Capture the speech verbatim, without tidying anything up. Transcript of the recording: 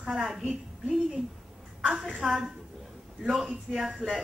צריכה להגיד בלי מילים. אף אחד לא הצליח.